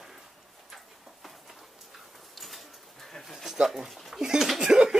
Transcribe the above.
Stop.